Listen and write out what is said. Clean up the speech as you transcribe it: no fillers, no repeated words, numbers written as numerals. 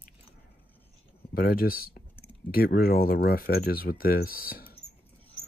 But I just get rid of all the rough edges with this.